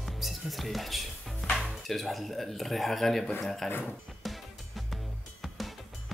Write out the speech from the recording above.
نسيت ما تريحتش، شريت واحد الريحة غالية بغيت نعيق عليكم.